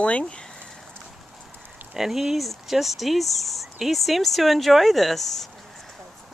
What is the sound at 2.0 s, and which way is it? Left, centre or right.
Speech, centre.